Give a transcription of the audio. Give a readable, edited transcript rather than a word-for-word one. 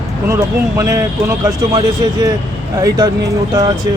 কোনো রকম মানে কোনো কাস্টমার এসে যে এইটা নেই ওটা আছে।